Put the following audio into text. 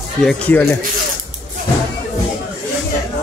E aqui, olha.